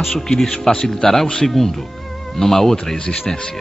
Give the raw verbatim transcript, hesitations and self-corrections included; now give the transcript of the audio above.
Que lhes facilitará o segundo, numa outra existência.